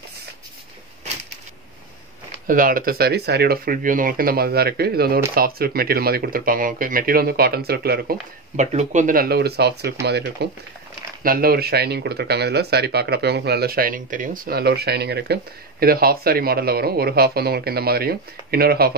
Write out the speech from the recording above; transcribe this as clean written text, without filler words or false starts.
இது அடுத்த சாரி. சாரியோட ஃபுல் வியூ வந்து உங்களுக்கு இந்த மாதிரி தான் இருக்குது. இது வந்து ஒரு soft silk material மாதிரி கொடுத்துருப்பாங்க உங்களுக்கு. மெட்டீரியல் வந்து காட்டன் சில்கில் இருக்கும். பட் லுக் வந்து நல்ல ஒரு சாஃப்ட் சில்க் மாதிரி இருக்கும். நல்ல ஒரு ஷைனிங் கொடுத்துருக்காங்க இதில். சாரி பார்க்குறப்ப உங்களுக்கு நல்ல ஷைனிங் தெரியும். நல்ல ஒரு ஷைனிங் இருக்குது. இது ஹாஃப் சாரி மாடலில் வரும். ஒரு ஹாஃப் வந்து உங்களுக்கு இந்த மாதிரியும் இன்னொரு ஹாஃப்.